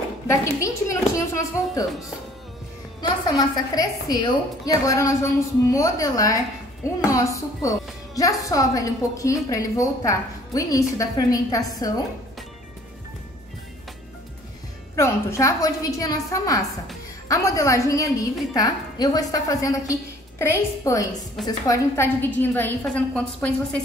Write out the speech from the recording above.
Daqui 20 minutinhos nós voltamos. Nossa massa cresceu e agora nós vamos modelar o nosso pão. Já sova ele um pouquinho para ele voltar o início da fermentação. Pronto, já vou dividir a nossa massa. A modelagem é livre, tá? Eu vou estar fazendo aqui 3 pães. Vocês podem estar dividindo aí, fazendo quantos pães vocês